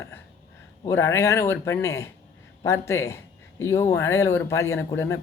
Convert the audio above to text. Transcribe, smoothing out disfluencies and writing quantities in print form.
ஒரு அழகான ஒரு பெண்ணை பார்த்து, ஐயோ உன் அழகில் ஒரு பாதி எனக்கு கொடுன்னா.